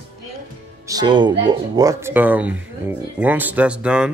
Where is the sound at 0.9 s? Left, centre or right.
Centre.